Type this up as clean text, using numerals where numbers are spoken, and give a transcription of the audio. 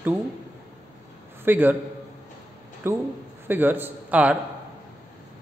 Two figures are.